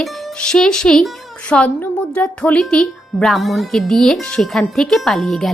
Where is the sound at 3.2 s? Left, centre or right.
Centre.